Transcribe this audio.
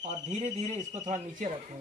और धीरे धीरे इसको थोड़ा नीचे रखेंगे।